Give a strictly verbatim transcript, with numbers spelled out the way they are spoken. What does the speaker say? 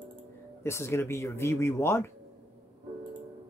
This is gonna be your V W W O D.